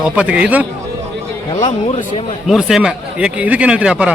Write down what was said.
ಒಪ್ಪತ್ತಿಗೆ ಇದು? ಎಲ್ಲ ಮೂರು ಸೇಮ್. ಮೂರು ಸೇಮ. ಏಕೆ, ಇದಕ್ಕೇನು ಹೇಳ್ತೀರಿ ವ್ಯಾಪಾರ?